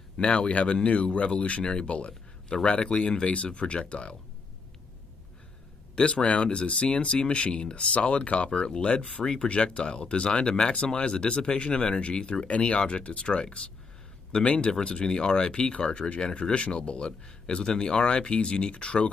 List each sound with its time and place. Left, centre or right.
0.2 s speech: left
1.6 s speech: left
5.9 s speech: left
8.5 s speech: left
14.4 s speech: left